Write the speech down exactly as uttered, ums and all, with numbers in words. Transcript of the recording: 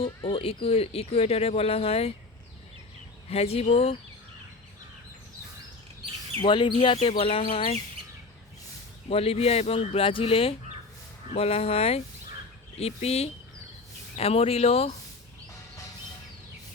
ও ইকুয়েডরে বলা হয় হ্যাজিবো, বলিভিয়াতে বলা হয়, বলিভিয়া এবং ব্রাজিলে বলা হয় ইপি অ্যামোরিলো।